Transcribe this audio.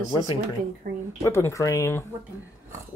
Whipping cream. Whipping cream. Whipping cream. Whipping.